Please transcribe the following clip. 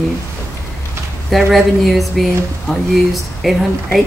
That revenue is being used 800.